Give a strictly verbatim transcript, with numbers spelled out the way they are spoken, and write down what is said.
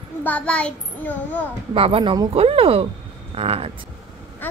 বাবা নমো। বাবা নমো করলো। আচ্ছা।